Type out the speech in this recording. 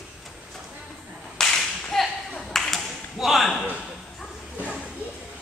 One.